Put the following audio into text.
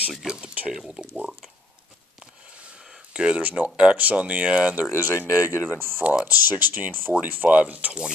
Get the table to work. Okay, there's no x on the end. There is a negative in front. 16, 45, and 20.